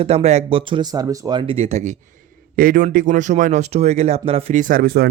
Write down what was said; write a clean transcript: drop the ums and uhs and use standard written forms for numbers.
সাথে আমরা 1 বছরের সার্ভিস ওয়ারেন্টি দিয়ে থাকি। এই ড্রোনটি কোনো সময় নষ্ট হয়ে গেলে আপনারা free service warranty.